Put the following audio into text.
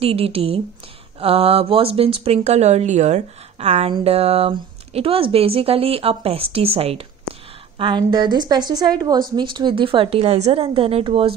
DDT was been sprinkled earlier, and it was basically a pesticide, and this pesticide was mixed with the fertilizer and then it was